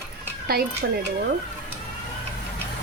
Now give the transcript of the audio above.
Tight பண்ணிவிடுவோம்.